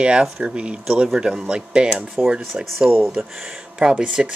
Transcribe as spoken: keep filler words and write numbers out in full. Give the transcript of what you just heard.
After we delivered them, like bam, four just like sold, probably six.